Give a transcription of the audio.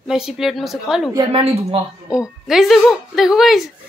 मैं इसी प्लेट में से खा लूं? यार मैं नहीं दूंगा। ओह गाइस देखो देखो गाइस।